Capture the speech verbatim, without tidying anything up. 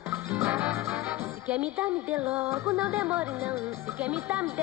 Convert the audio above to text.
Se quer me dar, me dê logo, não demore não. Se quer me dar, me dê.